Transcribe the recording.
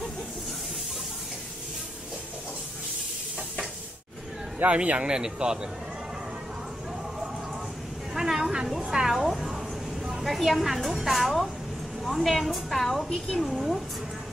ยายมีหยังแน่นี่ซอสนี่ มะนาวหั่นลูกเต๋า กระเทียมหั่นลูกเต๋า หอมแดงลูกเต๋า พริกขี้หนู